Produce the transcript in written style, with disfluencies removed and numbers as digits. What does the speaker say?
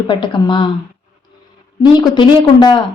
పెట్టకమ్మా. నీకు తెలియకుండా.